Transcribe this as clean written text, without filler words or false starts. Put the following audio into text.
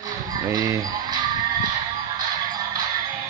Nih.